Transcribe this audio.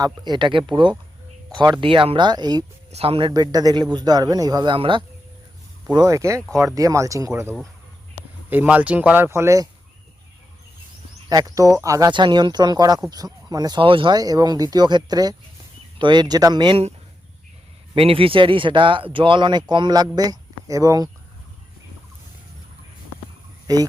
এটাকে পুরো খড় দিয়ে আমরা এই সামনের বেডটা দেখলে বুঝতে পারবেন, এইভাবে আমরা পুরো একে খড় দিয়ে মালচিং করে দেবো। এই মালচিং করার ফলে এক তো আগাছা নিয়ন্ত্রণ করা খুব মানে সহজ হয়, এবং দ্বিতীয় ক্ষেত্রে তো এর যেটা মেন বেনিফিশিয়ারি সেটা জল অনেক কম লাগবে এবং এই।